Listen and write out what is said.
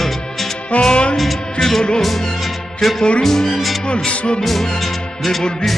Ay, qué dolor, que por un falso amor me volví.